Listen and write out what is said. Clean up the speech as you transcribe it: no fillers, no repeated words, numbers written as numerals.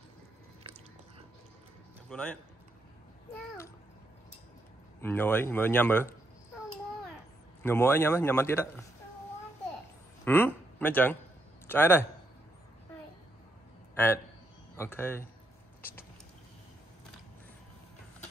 ខ្លួនឯង No. ញយមើលញ៉ាំមើល No more. No more ញ៉ាំញ៉ាំមកទៀត I want it. ហឹមមិនចឹងឆ្អែតហើយអែត OK.